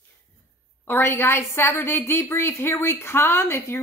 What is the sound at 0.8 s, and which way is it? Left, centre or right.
A woman's voice, left.